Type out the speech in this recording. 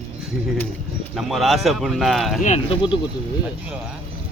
நம்ம ராசை அப்படின்னா ஏன் இந்த குத்து குத்துது?